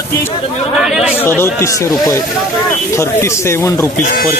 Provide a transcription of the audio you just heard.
3700 रुपये, 37 rupees per.